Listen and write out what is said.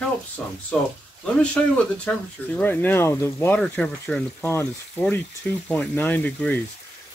Help some. So let me show you what the temperature is. See, right now the water temperature in the pond is 42.9 degrees.